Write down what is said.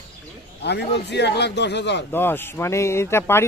আমি বলছি 1,10,000। 10, মানে এটা পারি।